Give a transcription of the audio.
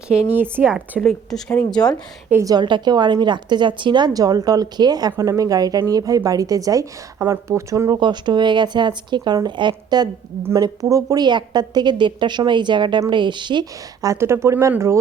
খেয়ে নিয়েছি, আর ছিল একটুখানি জল, এই জলটাকেও আর আমি রাখতে যাচ্ছি না। জল টল খেয়ে এখন আমি গাড়িটা নিয়ে ভাই বাড়িতে যাই। আমার প্রচণ্ড কষ্ট হয়ে গেছে আজকে, কারণ একটা মানে পুরোপুরি 1টার থেকে 1:30টার সময় এই জায়গাটা আমরা এসেছি, এতটা পরিমাণ রোদ।